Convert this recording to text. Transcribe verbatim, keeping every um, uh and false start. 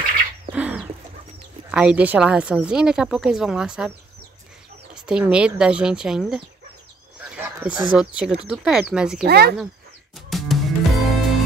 Aí deixa lá a raçãozinha, daqui a pouco eles vão lá, sabe? Eles têm medo da gente ainda. Esses outros chegam tudo perto, mas aqui lá não.